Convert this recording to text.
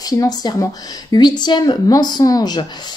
Financièrement. Huitième mensonge.